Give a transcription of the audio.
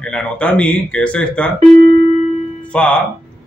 En la nota mi, que es esta, fa.